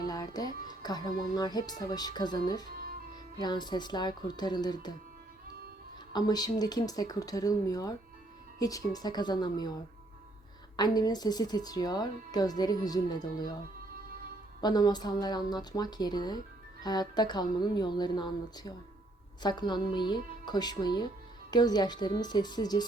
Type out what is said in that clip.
Hikayelerde kahramanlar hep savaşı kazanır, prensesler kurtarılırdı. Ama şimdi kimse kurtarılmıyor, hiç kimse kazanamıyor. Annemin sesi titriyor, gözleri hüzünle doluyor. Bana masallar anlatmak yerine hayatta kalmanın yollarını anlatıyor. Saklanmayı, koşmayı, gözyaşlarımı sessizce.